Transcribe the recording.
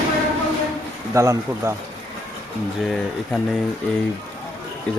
দালান কোঠা, যে এখানে এই।